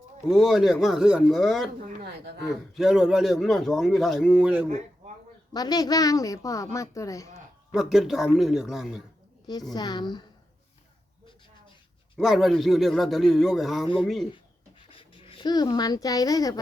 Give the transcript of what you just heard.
โอ้ยเรียกมาคือกันเบิด เออเสียรถว่าเรียกมันมาสองอยู่ท้ายหมู่เลยบุ บัดเลขล่างเด้พ่อมักตัวใด มาเก็ตสามนี่เรียกล่างเลย 73 ว่าสิซื้อเรียกลอตเตอรี่โยไปหามันบ่มี คือมั่นใจเลยเถอะ